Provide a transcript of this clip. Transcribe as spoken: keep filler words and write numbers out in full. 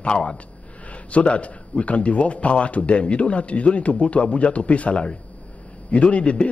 Empowered so that we can devolve power to them. You don't have to, you don't need to go to Abuja to pay salary. You don't need a.